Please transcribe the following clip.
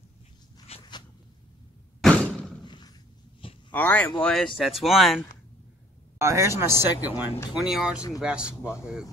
Alright, boys, that's one. Here's my second one, 20 yards in the basketball hoop.